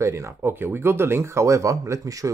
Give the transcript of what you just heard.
Fair enough. Okay, we got the link. However, let me show you